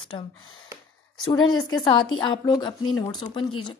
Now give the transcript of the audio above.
Students, इसके साथ ही आप लोग अपनी नोट्स ओपन कीजिए।